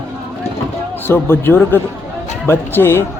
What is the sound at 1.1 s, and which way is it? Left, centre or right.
Speech, left.